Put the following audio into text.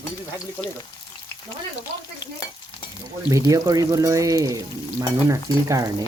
Video কৰিবলৈ মানুহ নাছিল কাৰণে।